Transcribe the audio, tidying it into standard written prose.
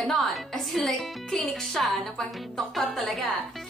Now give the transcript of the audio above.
Ganon. As in like, clinic siya, na pang doktor talaga.